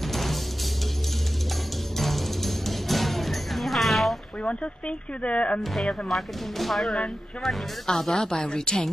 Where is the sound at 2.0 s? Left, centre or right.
Centre.